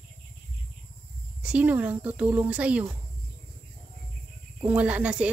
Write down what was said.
Sino nang tutulong sa iyo? Kung wala na si